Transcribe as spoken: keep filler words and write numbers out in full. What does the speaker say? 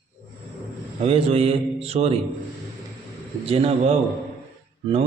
હવે જોઈએ સોરી, જેના ભાવ નવ.